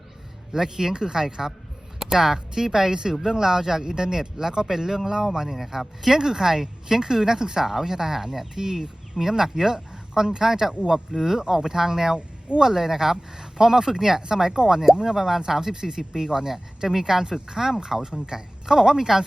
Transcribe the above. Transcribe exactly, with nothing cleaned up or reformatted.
และเคียงคือใครครับ จากที่ไปสืบเรื่องราวจากอินเทอร์เน็ต แล้วก็เป็นเรื่องเล่ามาเนี่ยนะครับ เคียงคือใคร เคียงคือนักศึกษาวิชาทหารเนี่ยที่มีน้ำหนักเยอะค่อนข้างจะอวบหรือออกไปทางแนวอ้วนเลยนะครับ พอมาฝึกเนี่ยสมัยก่อนเนี่ยเมื่อประมาณ สามสิบสี่สิบ ปีก่อนเนี่ยจะมีการฝึกข้ามเขาชนไก่ เขาบอกว่ามีการ